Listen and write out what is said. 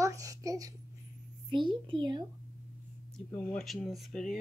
Watch this video. You've been watching this video.